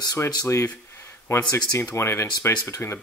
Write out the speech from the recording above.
Switch, leave 1/16, 1/8 inch space between the